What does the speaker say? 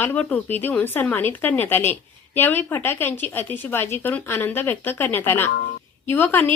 व टोपी देऊन सन्मानित करण्यात आले. यावेळी फटाक्यांची आतिषबाजी करून आनंद व्यक्त करण्यात आला. युवकांनी.